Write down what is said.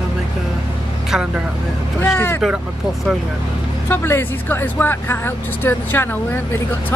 Make a calendar out of it. I just need to build up my portfolio. Trouble is, he's got his work cut out just doing the channel. We haven't really got time.